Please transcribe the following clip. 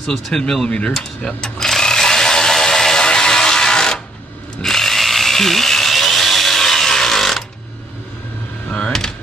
So it's 10 millimeters. Yeah. Two. All right.